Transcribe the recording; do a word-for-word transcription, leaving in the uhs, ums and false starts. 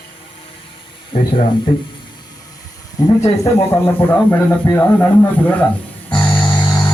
విశ్రాంతి. ఇది చేస్తే మోకాళ్ళ నొప్పి రావు, మెడ నొప్పి రాదు, నడుము నొప్పి కూడా రాదు.